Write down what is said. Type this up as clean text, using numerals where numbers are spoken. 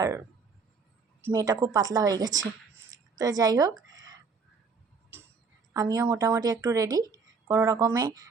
মেয়েটা খুব পাতলা হয়ে গেছে। তো যাই হোক, আমিও মোটামুটি একটু রেডি কোনো রকমে।